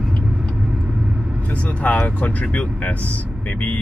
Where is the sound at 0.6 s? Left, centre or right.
Right.